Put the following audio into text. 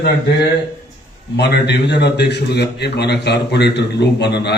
అంటే మన డివిజన్ అధ్యక్షులు కానీ, మన కార్పొరేటర్లు, మన